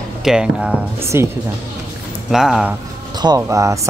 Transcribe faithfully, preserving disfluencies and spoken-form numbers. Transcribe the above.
แกงอ่าสี่คือกัน และอ่าทอกอ่า